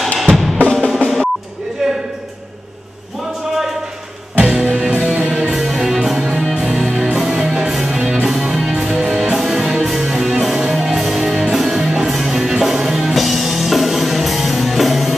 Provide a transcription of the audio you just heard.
Jedziemy. Włączaj!